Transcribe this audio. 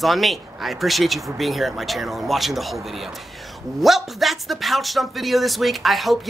On me. I appreciate you for being here at my channel and watching the whole video. Welp, that's the pouch dump video this week. I hope you